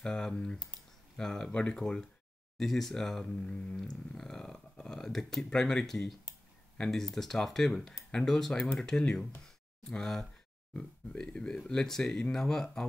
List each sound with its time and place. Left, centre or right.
0.0 s speech: centre
1.8 s speech: centre